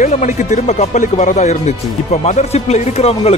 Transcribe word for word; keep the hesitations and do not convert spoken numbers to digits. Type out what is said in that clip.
ஏழு மணிக்கு திரும்ப கப்பலுக்கு வரதா இருந்துச்சு. இப்ப மதர்ஷிப்ல இருக்கிறவங்களுக்கு.